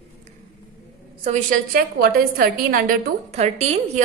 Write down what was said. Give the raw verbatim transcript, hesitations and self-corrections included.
So we shall check what is thirteen under two. thirteen here.